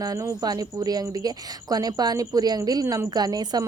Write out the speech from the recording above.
ನಾನು ಪಾನಿಪುರಿ ಅಂಗಡಿಗೆ. ಕೊನೆ ಪಾನಿಪುರಿ ಅಂಗಡೀಲಿ ನಮ್ಮ ಗಣೇಶ.